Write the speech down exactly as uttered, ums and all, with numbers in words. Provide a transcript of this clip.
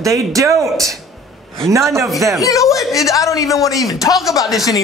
They don't! None of them. You know what? I don't even want to even talk about this anymore.